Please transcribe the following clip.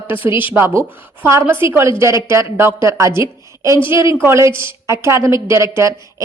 Suresh Babu, pharmacy college director doctor Ajith, engineering college academic director.